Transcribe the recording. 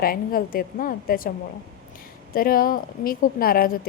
घालतेत ना त्याच्यामुळं. तर मी खूप नाराज होते.